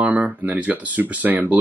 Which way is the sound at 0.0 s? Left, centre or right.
Centre.